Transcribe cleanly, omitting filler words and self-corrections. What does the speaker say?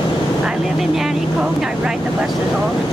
I live in Nanticoke. I ride the buses all the